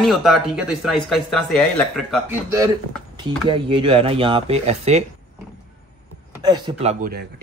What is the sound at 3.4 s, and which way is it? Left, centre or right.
Speech, centre.